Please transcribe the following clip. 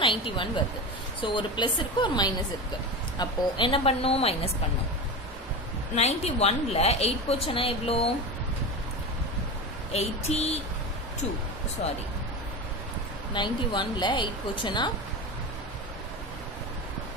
91 வருது. ஸோ ஒரு ப்ளஸ் இருக்கு, ஒரு மைனஸ் இருக்கு. அப்போ என்ன பண்ணும்? மைனஸ் பண்ணும். 91ல 8 போச்சுன்னா எவ்வளோ? 82. சாரி, 91ல 8 போச்சுன்னா.